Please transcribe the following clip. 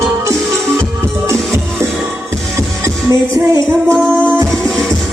ไม่ใช่คำหวาน